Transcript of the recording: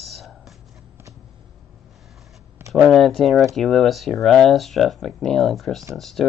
2019 rookie Luis Urias, Jeff McNeil, and Kristen Stewart.